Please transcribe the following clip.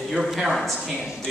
Your parents can't do.